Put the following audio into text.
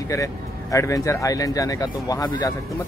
करे adventure island जाने का तो वहाँ भी जा सकते हो।